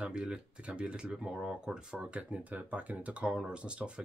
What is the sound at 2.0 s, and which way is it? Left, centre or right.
Speech, right.